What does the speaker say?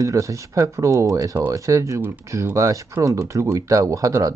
들어서 18%에서 최대주주가 10% 정도 들고 있다고 하더라도.